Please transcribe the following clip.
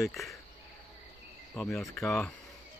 Pamiątka.